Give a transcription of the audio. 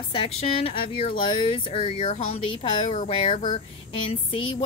Section of your Lowe's or your Home Depot or wherever and see what